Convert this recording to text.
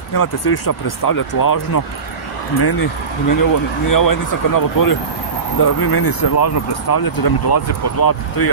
Nemate se više predstavljati lažno meni ovo, nije ovaj nisam kanal otvorio da vi meni se lažno predstavljate, da mi dolazite po 2, 3.